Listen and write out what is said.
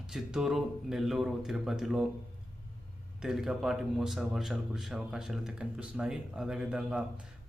చిత్తూరు, నెల్లూరు, తిరుపతిలో తేలికపాటి మోస్తరు వర్షాలు కురిసే అవకాశాలు అయితే కనిపిస్తున్నాయి. అదేవిధంగా